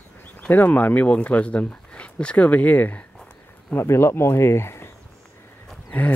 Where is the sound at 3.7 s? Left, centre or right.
Left.